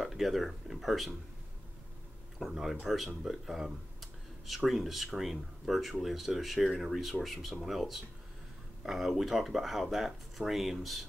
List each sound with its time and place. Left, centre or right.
0.0 s speech: centre
2.3 s speech: centre
3.3 s computer keyboard: centre
4.6 s speech: centre